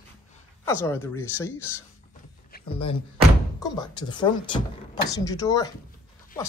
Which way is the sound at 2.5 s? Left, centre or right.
Left.